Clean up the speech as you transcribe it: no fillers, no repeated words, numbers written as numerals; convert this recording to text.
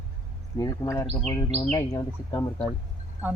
இதுக்கு மேலே இருக்க போது இது வந்தால் இங்கே வந்து சிக்காமல் இருக்காது.